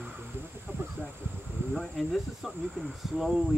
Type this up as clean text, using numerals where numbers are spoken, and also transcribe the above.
Give us a couple seconds, okay? And this is something you can slowly.